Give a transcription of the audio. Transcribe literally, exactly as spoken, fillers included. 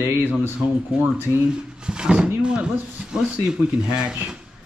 Days on this home quarantine, I said, you know what, let's let's see if we can hatch.